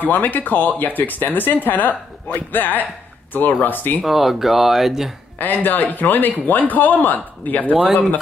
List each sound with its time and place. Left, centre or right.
0.0 s speech: left
4.0 s speech: centre
5.4 s a man's voice: left